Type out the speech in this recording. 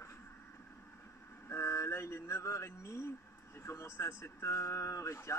Là il est 9h30, j'ai commencé à 7h15.